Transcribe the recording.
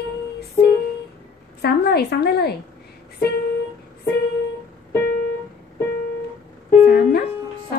C ซ้ำเลยซ้ำได้เลย C C สามนับ